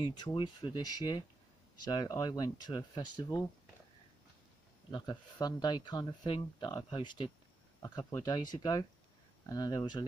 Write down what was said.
New toys for this year. So I went to a festival, like a Funday kind of thing that I posted a couple of days ago, and then there was a